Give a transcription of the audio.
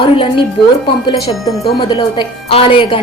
దారులన్నీ bore పంపుల శబ్దంతో మొదలవుతాయి. ఆలయ.